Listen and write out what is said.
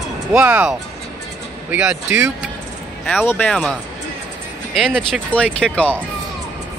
Wow. We got Duke, Alabama in the Chick-fil-A kickoff.